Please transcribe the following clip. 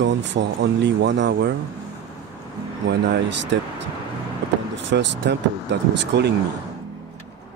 Gone for only 1 hour when I stepped upon the first temple that was calling me.